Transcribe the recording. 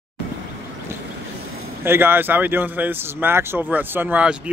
Hey guys, how are you doing today? This is Max over at Sunrise